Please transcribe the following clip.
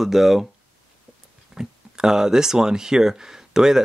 Though, this one here, the way that